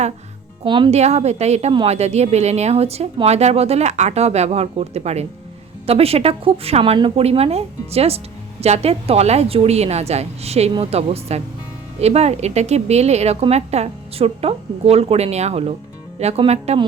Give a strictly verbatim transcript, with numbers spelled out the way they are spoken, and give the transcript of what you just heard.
কম দেওয়া হবে, তাই এটা ময়দা দিয়ে বেলে নেওয়া হচ্ছে। ময়দার বদলে আটাও ব্যবহার করতে পারেন, তবে সেটা খুব সামান্য পরিমাণে, জাস্ট যাতে তলায় জড়িয়ে না যায় সেই মতো অবস্থায়। এবার এটাকে বেলে এরকম একটা ছোট্ট গোল করে নেওয়া হলো, এরকম একটা।